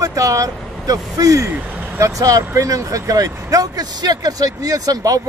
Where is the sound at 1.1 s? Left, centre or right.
Right.